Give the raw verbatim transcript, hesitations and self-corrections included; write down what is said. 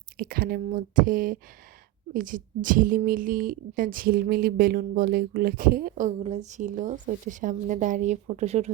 এখানের মধ্যে এই যে ঝিলিমিলি না ঝিলমিলি বেলুন বলে এগুলোকে, ওগুলো ছিল। তো এটা সামনে দাঁড়িয়ে ফটোশুট।